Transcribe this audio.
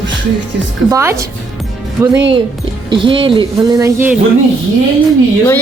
Що я хотів сказати? Бач, вони гелі, вони на гелі. Вони гелєві, я Ну.